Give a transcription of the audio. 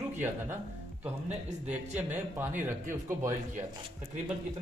शुरू किया था ना, तो हमने इस देगचे में पानी रख के उसको बॉईल किया था। तकरीबन इतना।